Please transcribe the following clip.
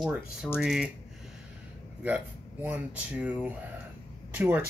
4 at 3. We've got 1, 2, 2 RT.